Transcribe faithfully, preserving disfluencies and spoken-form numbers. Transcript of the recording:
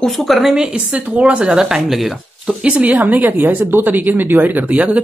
उसको करने में इससे थोड़ा सा ज्यादा टाइम लगेगा। तो इसलिए हमने क्या किया, इसे दो तरीके में डिवाइड कर दिया। अगर।